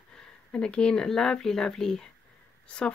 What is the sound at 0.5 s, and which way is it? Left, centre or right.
Speech, centre.